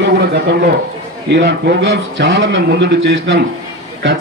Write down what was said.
కూడా గతంలో ఇలాంటి ప్రోగ్రామ్స్ చాలా మేము ముందుండి చేసినాం.